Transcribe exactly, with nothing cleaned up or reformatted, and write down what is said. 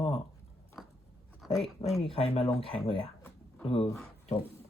เฮ้ย ไม่มีใครมาลงแข่งเลยอ่ะเออจบ